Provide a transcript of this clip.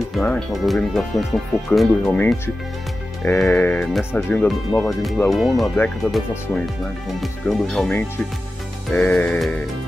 Né? Então as organizações estão focando realmente nessa agenda, nova agenda da ONU, a década das ações, né? Então buscando realmente